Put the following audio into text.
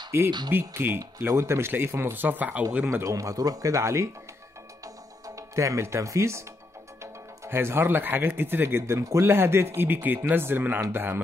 APK. لو انت مش لاقيه في المتصفح أو غير مدعوم هتروح كده عليه تعمل تنفيذ، هيظهر لك حاجات كتيرة جدا كلها ديت APK، تنزل من عندها.